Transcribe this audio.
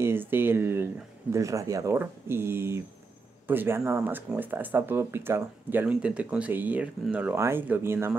Es del radiador y pues vean nada más cómo está, está todo picado. Ya lo intenté conseguir, no lo hay, lo vi en Amazon.